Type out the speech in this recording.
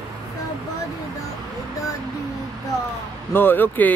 Somebody don't do that. No, okay.